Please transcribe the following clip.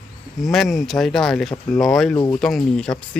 แม่นใช้ได้เลยครับ100รูต้องมีครับ